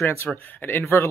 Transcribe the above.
Transfer and inverter.